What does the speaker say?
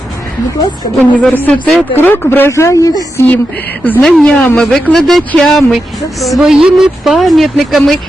Будь ласка, Університет Крок вражає всім знаннями, викладачами, своїми пам'ятниками.